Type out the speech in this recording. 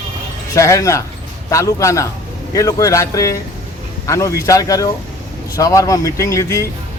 શહેરના, તાલુકાના, એ લોકોએ રાત્રે આનો વિચાર કર્યો, સવારમાં મિટિંગ લીધી.